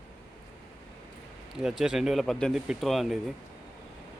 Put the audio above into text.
ఇది వచ్చేసి 2018 పెట్రోల్ అండి ఇది.